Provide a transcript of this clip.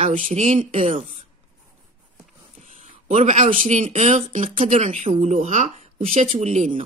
24 heures، و 24 heures نقدروا نحولوها وش تولي لنا؟